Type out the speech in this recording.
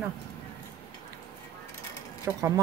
Rau qhov.